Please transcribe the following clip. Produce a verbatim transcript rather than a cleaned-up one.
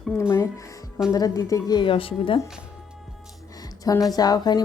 মানে সন্ধ্যাটা দিতে গিয়ে এই অসুবিধা। ছন্ন চাও খাইনি।